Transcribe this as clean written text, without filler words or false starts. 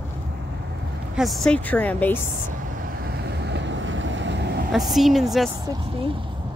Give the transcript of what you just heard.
Has a Safetran base. A Siemens S60.